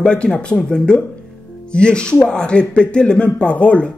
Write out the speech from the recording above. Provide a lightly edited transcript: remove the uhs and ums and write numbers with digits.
Alobaki na Psaume 22, Yeshua a répété les mêmes paroles.